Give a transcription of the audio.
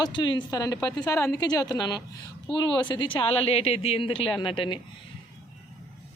చూపిస్తానండి ప్రతిసారి, అందుకే చెబుతున్నాను పూలు కోసేది చాలా లేట్ అయ్యిద్ది ఎందుకులే అన్నట్టని.